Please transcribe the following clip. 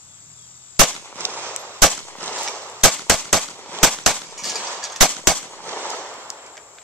(no speech)